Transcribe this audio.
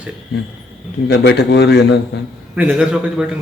तुम्ही काय बैठक वगैरे घेणार का? नाही, नगरसेवकाची बैठक.